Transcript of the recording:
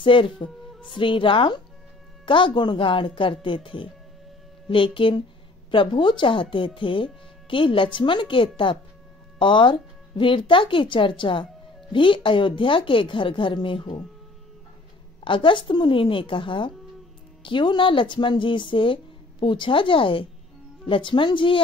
सिर्फ श्री राम का गुणगान करते थे, लेकिन प्रभु चाहते थे कि लक्ष्मण के तप और वीरता की चर्चा भी अयोध्या के घर घर में हो। अगस्त मुनि ने कहा, क्यों ना लक्ष्मण जी से पूछा जाए। लक्ष्मण जी।